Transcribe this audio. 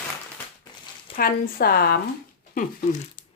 1,300